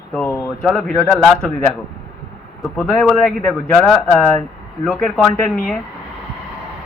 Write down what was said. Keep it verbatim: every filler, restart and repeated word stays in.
তো চলো ভিডিওটা লাস্ট অবধি দেখো। তো প্রথমে বলে রাখি, দেখো যারা লোকের কন্টেন্ট নিয়ে।